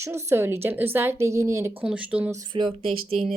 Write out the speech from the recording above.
Şunu söyleyeceğim. Özellikle yeni yeni konuştuğunuz, flörtleştiğiniz,